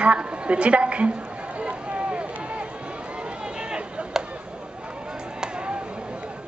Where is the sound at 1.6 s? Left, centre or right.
Right.